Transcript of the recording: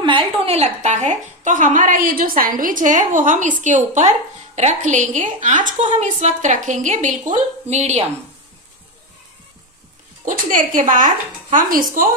Melt होने लगता है तो हमारा ये जो सैंडविच है वो हम इसके ऊपर रख लेंगे। आंच को हम इस वक्त रखेंगे बिल्कुल मीडियम। कुछ देर के बाद हम इसको